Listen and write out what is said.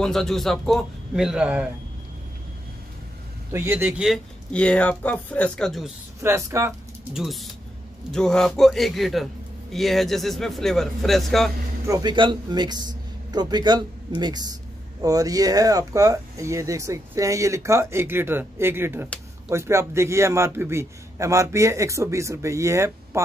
कौन सा जूस आपको मिल रहा है। तो ये देखिए, ये है आपका फ्रेश का जूस, फ्रेश का जूस जो है आपको 1 लीटर। ये है जैसे इसमें फ्लेवर फ्रेश का tropical mix, tropical mix. और ये है आपका, ये देख सकते हैं, ये लिखा 1 लीटर, 1 लीटर। और इस पर आप देखिए MRP भी, MRP है 120 रुपये। ये है।